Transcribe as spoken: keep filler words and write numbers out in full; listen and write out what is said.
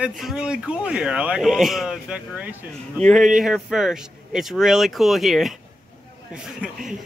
It's really cool here. I like all the decorations. And the You heard it here first. It's really cool here.